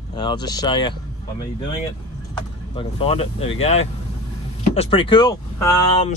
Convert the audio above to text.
I'll just show you by me doing it, if I can find it. There we go. That's pretty cool.